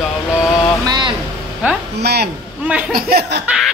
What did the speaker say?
Ya Allah. Men. Hah? Men. Men.